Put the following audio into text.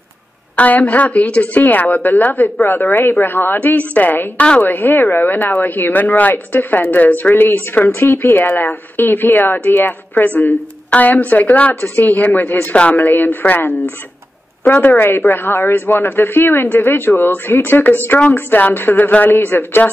I am happy to see our beloved brother Abraha Deste, our hero and our human rights defenders, released from TPLF, EPRDF prison. I am so glad to see him with his family and friends. Brother Abraha is one of the few individuals who took a strong stand for the values of justice.